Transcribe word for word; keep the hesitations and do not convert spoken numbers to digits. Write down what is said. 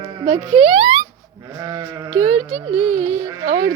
Bakın. Gördünüz. Orada.